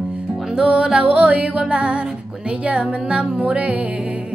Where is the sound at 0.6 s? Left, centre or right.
Centre.